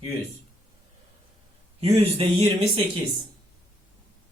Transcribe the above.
100. %28.